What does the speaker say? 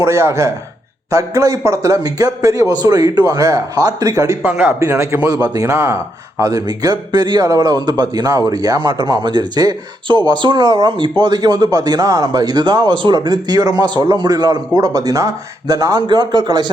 முறையாக தக்லை படத்தில் மிகப்பெரிய வசூலை ஈட்டுவாங்க, ஹாட்ரிக் அடிப்பாங்க அப்படின்னு நினைக்கும் போது பார்த்தீங்கன்னா அது மிகப்பெரிய அளவில் வந்து பார்த்தீங்கன்னா ஒரு ஏமாற்றமாக அமைஞ்சிருச்சு. ஸோ வசூல் நிலவரம் இப்போதைக்கு வந்து பார்த்தீங்கன்னா நம்ம இதுதான் வசூல் அப்படின்னு தீவிரமாக சொல்ல முடியலாலும் கூட பார்த்தீங்கன்னா இந்த 4 நாட்கள் கலெக்ஷன்.